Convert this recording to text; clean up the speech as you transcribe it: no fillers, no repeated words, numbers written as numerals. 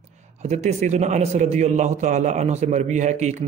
हज़रत सैयदना अनस रज़ी अल्लाह तआला अन्हु से मरवी है कि एक।